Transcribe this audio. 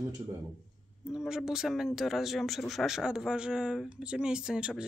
Czy BMW? No może busem będzie to raz, że ją przeruszasz, a dwa, że będzie miejsce, nie trzeba będzie.